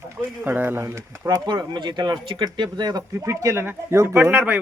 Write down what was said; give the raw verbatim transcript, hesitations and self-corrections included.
पडायला लागलं. प्रॉपर म्हणजे त्याला चिकट टेप जर फिट केलं ना, योग्य. पडणार बाई.